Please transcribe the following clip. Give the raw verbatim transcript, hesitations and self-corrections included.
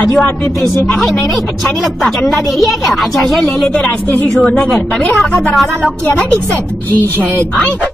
दियो हाथ में पैसे। अरे नहीं नहीं अच्छा नहीं लगता, चंदा दे रही है क्या? अच्छा अच्छा ले लेते, रास्ते से शोर न कर। तभी घर का दरवाजा लॉक किया था ठीक से? जी शायद। आए।